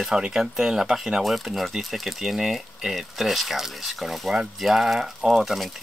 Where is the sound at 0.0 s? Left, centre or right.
Centre.